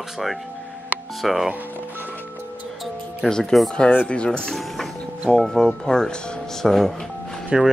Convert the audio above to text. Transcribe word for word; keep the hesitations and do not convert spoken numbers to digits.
Looks like. So here's a go-kart. These are Volvo parts. So here we